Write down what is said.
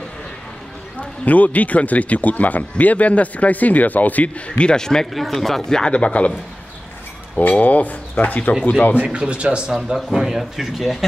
Nur die können es richtig gut machen. Wir werden das gleich sehen, wie das aussieht, wie das schmeckt. Bringt uns das. Ja, hadi bakalım. Of, das sieht doch gut aus. Kılıçarslan'da, Konya, Türkiye.